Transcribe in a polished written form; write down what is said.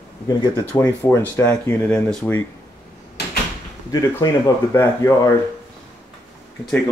We're gonna get the 24-inch stack unit in this week. Do the cleanup of the backyard. Can take a